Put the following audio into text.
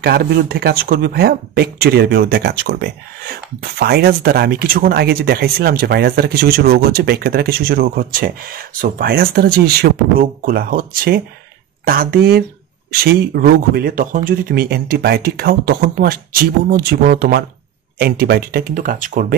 কার বিরুদ্ধে কাজ করবে ভাইয়া? ব্যাকটেরিয়ার বিরুদ্ধে কাজ করবে। ভাইরাস দ্বারা আমি কিছুক্ষণ আগে যে দেখাইছিলাম যে ভাইরাস দ্বারা কিছু কিছু রোগ হচ্ছে, ব্যাকটেরিয়া দ্বারা কিছু কিছু রোগ হচ্ছে। সো ভাইরাস দ্বারা যে সব রোগগুলা হচ্ছে তাদের সেই রোগ হইলে তখন যদি তুমি অ্যান্টিবায়োটিক খাও, তখন তোমার জীবনও তোমার অ্যান্টিবায়োটিকটা কিন্তু কাজ করবে।